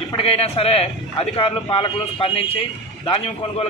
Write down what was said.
ఇప్పటికైనా సరే అధికారులు, పాలకులు స్పందించి ధాన్యం కొనుగోలు.